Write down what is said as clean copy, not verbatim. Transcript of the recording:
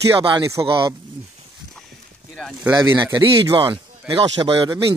Kiabálni fog a Levi neked. Így van. Még az se baj, hogy.